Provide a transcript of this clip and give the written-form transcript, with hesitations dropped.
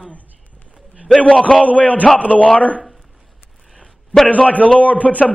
They walk all the way on top of the water. But it's like the Lord put some